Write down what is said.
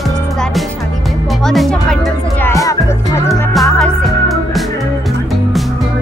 रिश्तेदार की शादी में बहुत अच्छा पंडाल सजाया है, आपको दिखा दूँ मैं बाहर से।